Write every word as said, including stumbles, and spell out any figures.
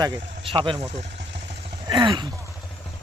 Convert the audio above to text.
থাকে সাপের মতো।